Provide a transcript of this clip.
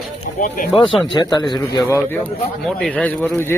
246 રૂપિયા ભાવ થયો. મોટી સાઈઝ વરું છે.